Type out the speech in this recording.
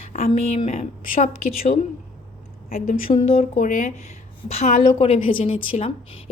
আমি সব কিছু একদম সুন্দর করে ভালো করে ভেজে নিচ্ছিলাম।